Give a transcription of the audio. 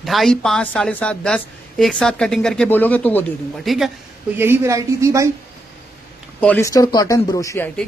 2.5, 5, 7.5, 10 एक साथ कटिंग करके बोलोगे तो वो दे दूंगा, ठीक है। तो यही वैरायटी थी भाई पॉलिस्टर कॉटन ब्रोशिया, ठीक।